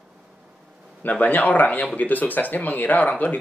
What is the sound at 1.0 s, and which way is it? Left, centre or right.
Speech, left.